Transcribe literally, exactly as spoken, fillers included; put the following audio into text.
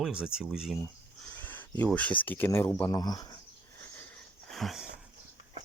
За цілу зиму. І ось ще скільки нерубаного.